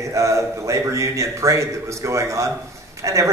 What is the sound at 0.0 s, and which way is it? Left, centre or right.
A man's voice, right.